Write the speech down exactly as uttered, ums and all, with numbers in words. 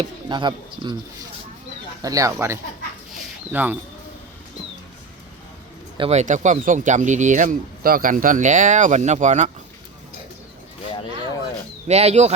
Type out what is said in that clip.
นะครับ อืม ไปแล้วบัดนี้ พี่น้อง จะไว้แต่ความทรงจำดีๆนะต่อกันท่อนแล้วบัดเนาะพอเนาะ แว่เลยเด้อ แวะอยู่.